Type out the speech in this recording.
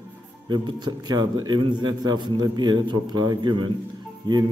Ve bu kağıdı evinizin etrafında bir yere toprağa gömün. 20.